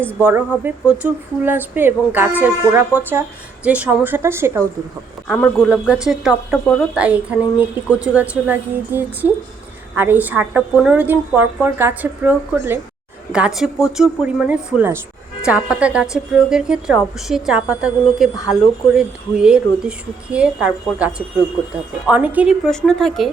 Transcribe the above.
বড় হবে, প্রচুর ফুল আসবে এবং গাছের গোড়া পচা যে সমস্যাটা সেটাও দূর হবে। আমার গোলাপ গাছের টবটা বড়, তাই এখানে আমি একটি কচু গাছও লাগিয়ে দিয়েছি। আর এই সারটা 15 দিন পর পর গাছে প্রয়োগ করলে গাছে প্রচুর পরিমাণে ফুল আসবে। চা পাতা গাছে প্রয়োগের ক্ষেত্রে অবশ্যই চা পাতাগুলোকে ভালো করে ধুয়ে রোদে শুকিয়ে তারপর গাছে প্রয়োগ করতে হবে। অনেকেরই প্রশ্ন থাকে।